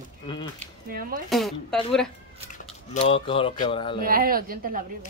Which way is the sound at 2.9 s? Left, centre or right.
Centre.